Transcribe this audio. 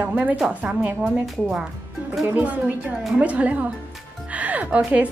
แต่ของแม่ไม่เจาะซ้ำไงเพราะว่าแม่กลัวแต่เกลลี่สู้ ไม่เจาะแล้ว ไม่เจาะแล้วเหรอ โอเค